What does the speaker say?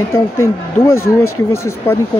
Então tem duas ruas que vocês podem encontrar.